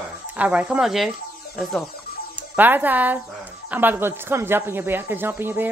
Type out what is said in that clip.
All right, come on, Jay. Let's go. Bye, Ty. Bye. I'm about to go. Come jump in your bed. I can jump in your bed.